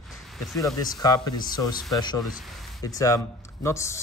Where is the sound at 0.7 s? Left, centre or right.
Centre.